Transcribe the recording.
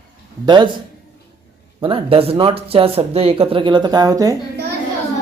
Does म्हणा, does नॉटचा शब्द एकत्र केला तर काय होते?